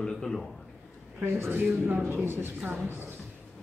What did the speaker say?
Of the Lord. Praise to you, Lord Jesus Christ.